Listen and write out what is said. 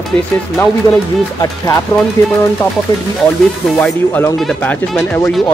Places. Now we're gonna use a Kapron paper on top of it. We always provide you along with the patches whenever you